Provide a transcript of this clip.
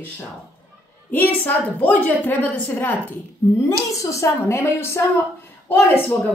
Otišao. I sad vođa treba da se vrati. Nisu samo, nemaju samo one svoga.